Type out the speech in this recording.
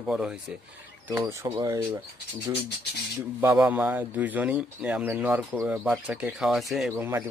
বড় হয়েছে। তো সবাই বাবা মা দুইজনই আপনার নর বাচ্চাকে খাওয়াচ্ছে এবং মাদি।